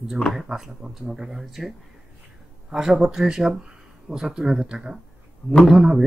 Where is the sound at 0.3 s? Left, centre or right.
Centre.